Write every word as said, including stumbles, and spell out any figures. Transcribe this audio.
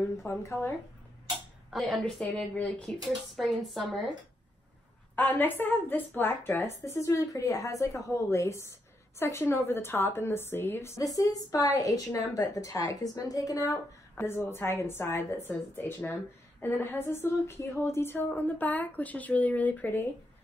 Plum color. Really understated, really cute for spring and summer. Uh, next I have this black dress. This is really pretty. It has like a whole lace section over the top and the sleeves. This is by H and M, but the tag has been taken out. There's a little tag inside that says it's H and M. And then it has this little keyhole detail on the back, which is really, really pretty.